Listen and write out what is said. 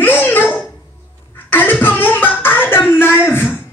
Mungu alipomuumba Adam na Eva.